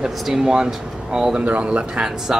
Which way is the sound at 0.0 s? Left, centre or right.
Centre.